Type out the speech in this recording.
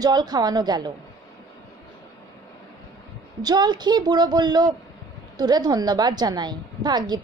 জল খাওয়ানো গেল। জল খেয়ে বুড়ো বলল, তোরে ধন্যবাদ জানাই, ভাগ্যি।